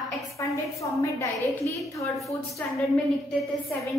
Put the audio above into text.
Expanded form में directly third fourth standard में लिखते थे 7।